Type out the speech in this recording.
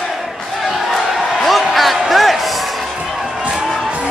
Look at this!